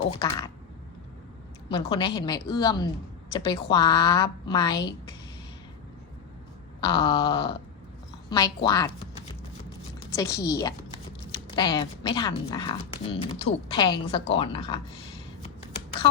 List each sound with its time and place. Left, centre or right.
0.0 s speech: centre
1.7 s speech: centre
6.8 s speech: centre
10.2 s speech: centre